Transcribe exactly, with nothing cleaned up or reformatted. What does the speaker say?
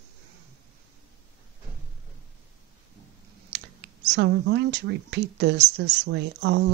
So we're going to repeat this this way all